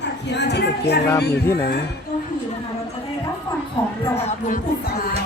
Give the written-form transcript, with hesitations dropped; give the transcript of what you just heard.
ที่นั่น เชียงรามอยู่ที่ไหน ก็คือนะคะเราจะได้รับฟังของประวัติหลวงปู่สาย